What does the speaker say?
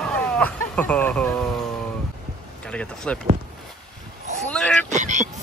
Oh, gotta get the flip. Flip!